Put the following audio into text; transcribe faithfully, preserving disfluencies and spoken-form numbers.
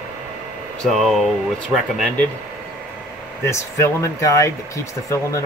So it's recommended. This filament guide that keeps the filament